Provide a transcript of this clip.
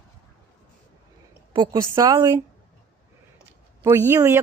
Покусали, поїли.